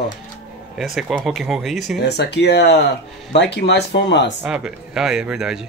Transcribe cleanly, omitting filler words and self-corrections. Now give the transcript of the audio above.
Essa é qual? Rock and Roll Racing, né? Essa aqui é a Bike Mais For Mass. Ah, é verdade.